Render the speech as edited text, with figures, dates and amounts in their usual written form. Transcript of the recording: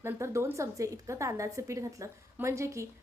नंतर 2 चमचे इतकं तांदळाचं पीठ घातलं, म्हणजे की.